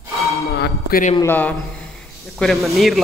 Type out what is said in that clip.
ನಮ್ಮ ಅಕ್ವೇರಿಯಂಲ ನೀರ್ಲ.